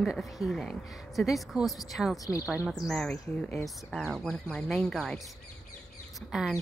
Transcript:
Of healing. So this course was channeled to me by Mother Mary, who is one of my main guides. And